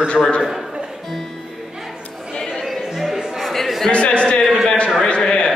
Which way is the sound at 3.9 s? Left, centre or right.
Left.